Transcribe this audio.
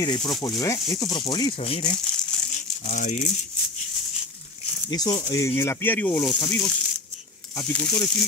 Mire el propóleo, ¿eh? Esto propoliza, mire. Ahí. Eso en el apiario los amigos apicultores tienen.